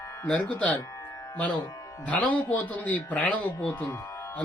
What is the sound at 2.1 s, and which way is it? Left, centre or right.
Speech, centre.